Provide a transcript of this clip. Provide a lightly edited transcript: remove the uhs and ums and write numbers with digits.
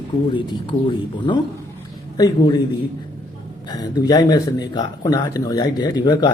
ကိုတွေဒီကိုတွေပေါ့နော်။အဲ့ဒီကိုတွေဒီသူရိုက်မဲ့စနစ်ကခုနကကျွန်တော်ရိုက်တယ်ဒီဘက်က။